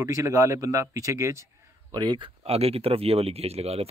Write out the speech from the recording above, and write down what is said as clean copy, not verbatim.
छोटी सी लगा ले बंदा पीछे गेज, और एक आगे की तरफ ये वाली गेज लगा ले।